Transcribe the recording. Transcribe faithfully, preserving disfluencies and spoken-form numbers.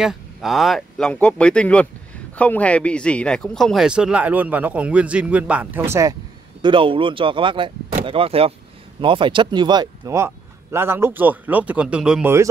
Đấy, lòng cốp mới tinh luôn, không hề bị dỉ này, cũng không hề sơn lại luôn, và nó còn nguyên zin nguyên bản theo xe từ đầu luôn cho các bác đấy. Đấy, các bác thấy không? Nó phải chất như vậy đúng không ạ? La răng đúc rồi, lốp thì còn tương đối mới rồi.